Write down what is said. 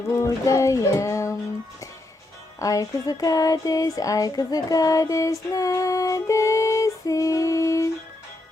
Buradayım. Ay kızı kardeş, ay kızı kardeş, neredesin?